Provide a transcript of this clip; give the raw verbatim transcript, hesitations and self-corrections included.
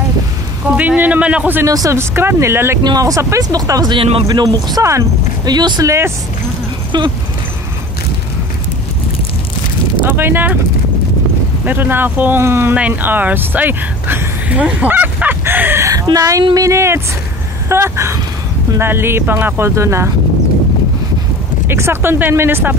Hindi nyo naman ako sinusubscribe. Nilalike nyo ako sa Facebook tapos di nyo naman binubuksan. Useless. Okay na. Meron na akong nine hours. Ay! nine minutes. Nalipang ako dun ah. Eksaktong ten minutes tapos.